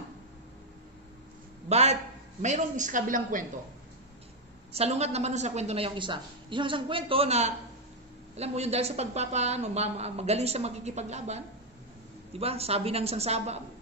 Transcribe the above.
But mayroong isa kabilang kwento. Salungat naman sa kwento na yung isa. Isang kwento na, alam mo yun, dahil sa magaling siya makikipaglaban. Diba? Sabi ng isang saba,